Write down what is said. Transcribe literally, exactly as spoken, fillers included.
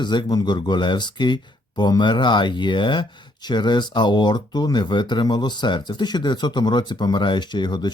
Зигмунд Горголевський помирає через аорту, не витримало серце. В тисяча дев'ятсотому році помирає ще його дочка.